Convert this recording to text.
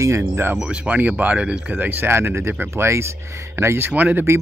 And what was funny about it is because I sat in a different place and I just wanted to be